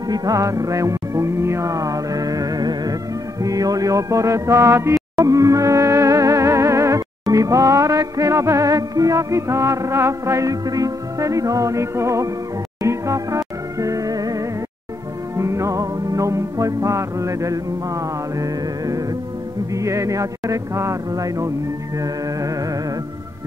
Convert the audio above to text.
Chitarra e un pugnale, io li ho portati con me. Mi pare che la vecchia chitarra fra il triste e l'ironico dica fra sé: no, non puoi farle del male, viene a cercarla e non c'è.